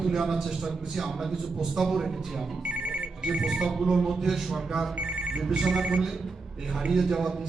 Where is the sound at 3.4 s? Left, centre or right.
Centre.